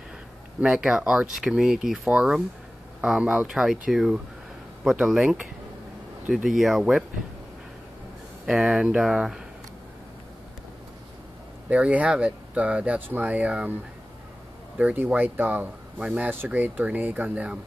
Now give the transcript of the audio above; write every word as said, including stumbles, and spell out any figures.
Mecha Arts Community Forum. Um, I'll try to put a link to the uh, W I P, and uh, there you have it. Uh, that's my um, dirty white doll, my Master Grade Turn A Gundam.